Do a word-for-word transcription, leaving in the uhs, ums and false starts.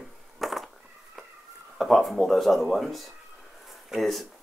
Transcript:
Apart from all those other ones, is